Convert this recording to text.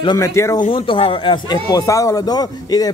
Los metieron juntos, esposados a los dos, y después.